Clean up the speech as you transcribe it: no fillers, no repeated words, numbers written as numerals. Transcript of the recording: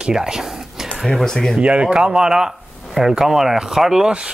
Kirai. Y el cámara es Carlos.